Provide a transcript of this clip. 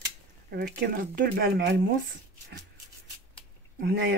ولكن ردوا البال مع الموس. هنايا.